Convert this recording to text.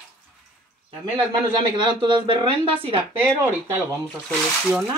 También las manos ya me quedaron todas berrendas, mira, pero ahorita lo vamos a solucionar.